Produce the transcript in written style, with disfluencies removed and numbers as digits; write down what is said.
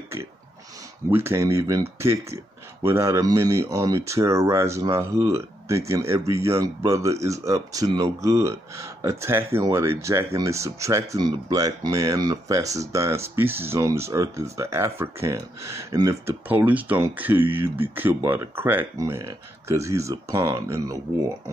It. We can't even kick it without a mini army terrorizing our hood, thinking every young brother is up to no good. Attacking while they jacking and subtracting the black man. The fastest dying species on this earth is the African. And if the police don't kill you, you be killed by the crack man, 'cause he's a pawn in the war.